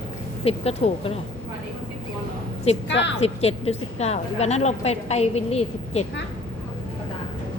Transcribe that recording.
10ก็ถูกแล้ว10 17หรือ19วันนั้นเราไปวิลลี่17 ฮะ